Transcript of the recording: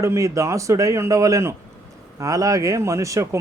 మీ దాసుడై ఉండవలెను. అలాగే మనుష్య.